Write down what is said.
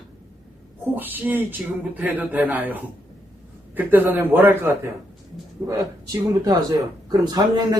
혹시 지금부터 해도 되나요? 그때 선생님 뭘 할 것 같아요? 그래, 지금부터 하세요. 그럼 3년.